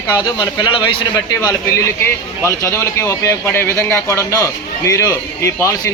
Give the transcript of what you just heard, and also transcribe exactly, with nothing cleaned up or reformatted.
కాదు, మన పిల్లల వయసుని బట్టి వాళ్ళ పెళ్ళిళ్ళకి, వాళ్ళ చదువులకి ఉపయోగపడే విధంగా కూడాను మీరు ఈ పాలసీ.